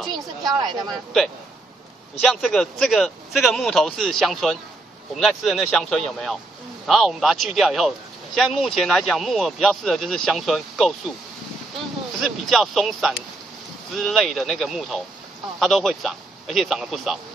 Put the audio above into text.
菌是飘来的吗？对，你像这个木头是香椿，我们在吃的那香椿有没有？然后我们把它锯掉以后，现在目前来讲，木耳比较适合就是香椿、构树，就是比较松散之类的那个木头，它都会长，而且长了不少。